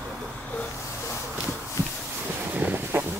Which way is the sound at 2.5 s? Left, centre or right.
Right.